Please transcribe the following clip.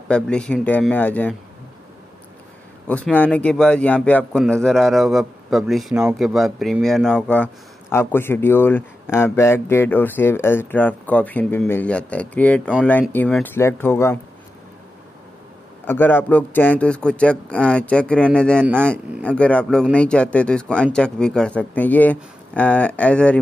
Publishing tab में आ जाएं। उसमें आने के बाद यहाँ पे आपको नज़र आ रहा होगा पब्लिश now के बाद प्रीमियर now का आपको schedule, back date और save as draft का ऑप्शन भी मिल जाता है। Create online event select होगा। अगर आप लोग चाहें तो इसको चेक रहने देना, अगर आप लोग नहीं चाहते तो इसको अनचेक भी कर सकते हैं। ये एज अ।